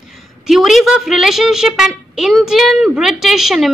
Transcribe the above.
Theories of relationship and Indian, British and